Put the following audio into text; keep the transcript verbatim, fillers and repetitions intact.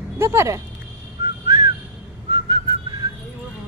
இதோ பாரு.